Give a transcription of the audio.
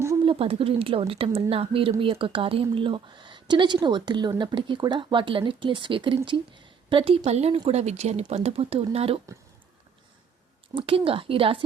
కుంభంలో 11 ఇంట్లో ఉండటం వలన మీరు మీ యొక్క కార్యంలో చిన్న చిన్న ఒత్తిళ్లు ఉన్నప్పటికీ కూడా వాటిలన్నింటినీ స్వీకరించి ప్రతి పనిలోనూ కూడా విజయాన్ని పొందబోతూ ఉన్నారు. ముఖ్యంగా ఈ రాశి